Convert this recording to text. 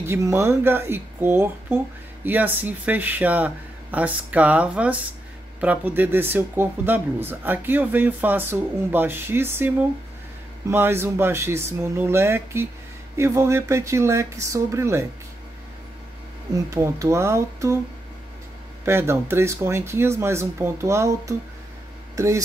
De manga e corpo, e assim fechar as cavas para poder descer o corpo da blusa. Aqui eu venho, faço um baixíssimo, mais um baixíssimo no leque e vou repetir leque sobre leque. Um ponto alto, perdão, três correntinhas, mais um ponto alto, três.